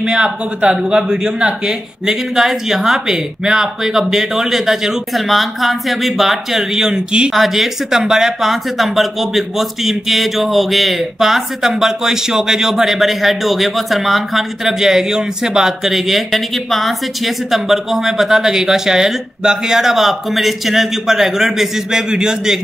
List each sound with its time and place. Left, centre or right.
0.0 s speech: centre
7.3 s speech: centre